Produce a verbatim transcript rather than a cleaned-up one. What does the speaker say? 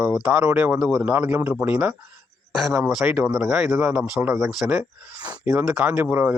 தார் ரோடே வந்து ஒரு நாலு கிலோமீட்டர் போனீங்கன்னா நம்ம சைட்டு வந்துடுங்க. இதுதான் நம்ம சொல்கிற ஜங்ஷனு. இது வந்து காஞ்சிபுரம்.